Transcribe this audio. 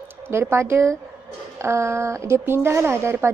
Daripada dia pindahlah daripada.